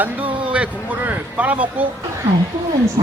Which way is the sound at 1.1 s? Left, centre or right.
Right.